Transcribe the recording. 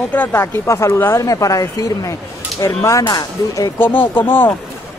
Demócrata aquí para saludarme, para decirme, hermana, cómo